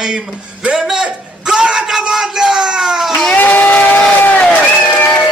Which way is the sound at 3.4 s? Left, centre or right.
Left.